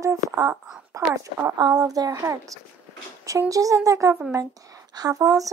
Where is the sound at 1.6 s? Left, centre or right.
Right.